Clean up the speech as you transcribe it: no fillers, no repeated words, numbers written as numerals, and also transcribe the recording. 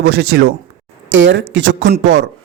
বসেছিল। এর কিছুক্ষণ পর।